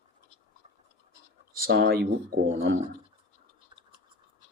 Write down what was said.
சாய்வு கோணம்.